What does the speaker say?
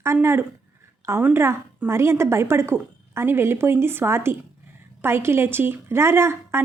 అన్నాడు. అవునరా, మరీ అంత భయపడకు అని వెళ్ళిపోయింది స్వాతి. పైకి లేచి రారా.